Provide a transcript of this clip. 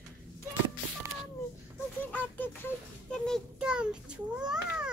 Mommy, looking at the kite that make dumps.